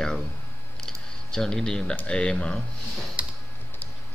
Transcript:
វចឹងនេះយើងដាក់ A មក។